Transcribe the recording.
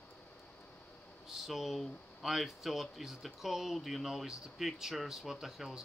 So I thought, is it the code, you know, is it the pictures, what the hell is